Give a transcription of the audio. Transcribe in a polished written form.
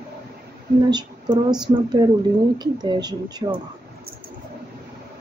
E nas próximas perolinha que der, gente, ó.